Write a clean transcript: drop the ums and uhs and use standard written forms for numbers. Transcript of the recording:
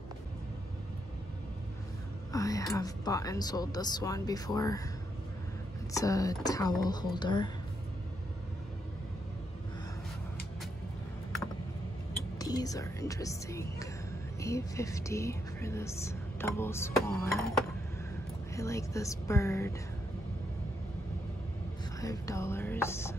I have bought and sold this one before. It's a towel holder. These are interesting. $8.50 for this double swan. I like this bird. $5.